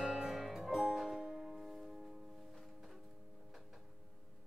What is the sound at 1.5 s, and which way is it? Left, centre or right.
Music, centre.